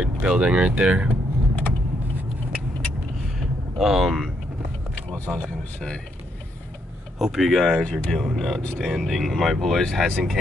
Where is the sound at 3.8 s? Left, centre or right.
Centre.